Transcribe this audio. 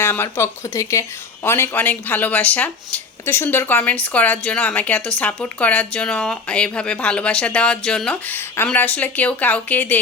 আমার পক্ষ থেকে অনেক অনেক ভালোবাসা। এত সুন্দর কমেন্টস করার জন্য, আমাকে এত সাপোর্ট করার জন্য, এভাবে ভালোবাসা দেওয়ার জন্য। আমরা আসলে কেউ কাউকেই।